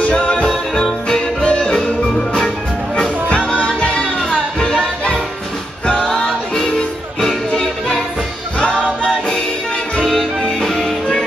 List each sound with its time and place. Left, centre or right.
0.1 s music: left
3.3 s music: left
5.9 s music: left
6.2 s music: centre
6.7 s music: centre
8.5 s music: left
9.9 s music: centre